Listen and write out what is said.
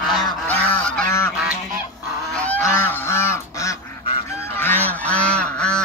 (no speech)